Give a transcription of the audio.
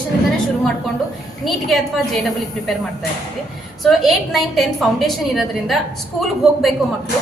ಇಂದಾನೆ ಶುರು ಮಾಡಿಕೊಂಡು ನೀಟ್ಗೆ ಅಥವಾ JEE prepare ಮಾಡ್ತಾ ಇರ್ತೀವಿ. So 8, 9, 10 foundation ಇರೋದ್ರಿಂದ ಸ್ಕೂಲ್ಗೆ ಹೋಗಬೇಕು ಮಕ್ಕಳು.